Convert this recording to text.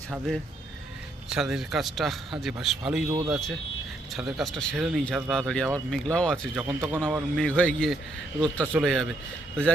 ছাদের কাজটা আজ বেশ ভালোই রোদ আছে, ছাদের কাজটা সেরে নিই ছাদ তাড়াতাড়ি। আবার মেঘলাও আছে, যখন তখন আবার মেঘ হয়ে গিয়ে রোদটা চলে যাবে। তো যাই।